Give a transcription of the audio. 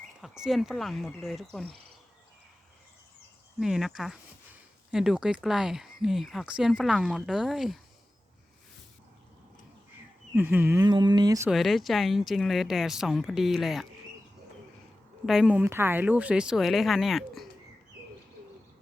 ผักเสี้ยนฝรั่งหมดเลยทุกคน นี่นะคะ ให้ดูใกล้ๆ นี่ผักเสี้ยนฝรั่งหมดเลย อือหือมุมนี้สวยได้ใจจริงๆเลยแดดส่องพอดีเลยอะ ได้มุมถ่ายรูปสวยๆเลยค่ะเนี่ย